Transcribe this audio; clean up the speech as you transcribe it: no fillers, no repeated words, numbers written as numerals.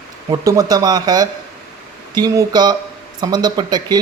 ஒட்டுமொத்தமாக திமுக சம்பந்தப்பட்ட.